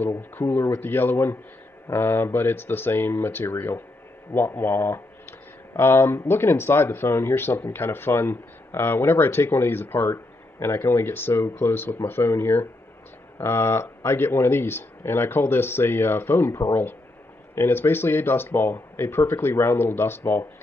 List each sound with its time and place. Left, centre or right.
0.4 s speech: left